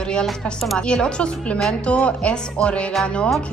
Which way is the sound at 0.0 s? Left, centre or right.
Left.